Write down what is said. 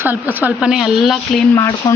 ಸ್ವಲ್ಪ ಸ್ವಲ್ಪನೇ ಎಲ್ಲ ಕ್ಲೀನ್ ಮಾಡ್ಕೊಂಡು.